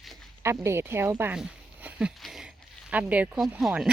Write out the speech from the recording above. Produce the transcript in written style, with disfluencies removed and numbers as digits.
อัปเดตแถวบ้าน อัปเดตความร้อน